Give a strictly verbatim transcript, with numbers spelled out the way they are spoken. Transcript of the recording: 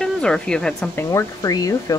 Or if you have had something work for you, feel